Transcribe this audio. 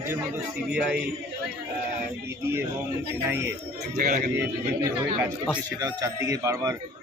রাজ্যের মধ্যে CBI, ED এবং এনআইএ যে বিজেপির হয়ে কাজ করছে, সেটাও চারদিকে বারবার।